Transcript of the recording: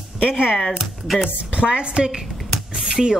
It has this plastic seal.